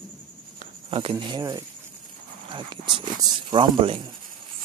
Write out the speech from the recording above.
I can hear it, like it's rumbling.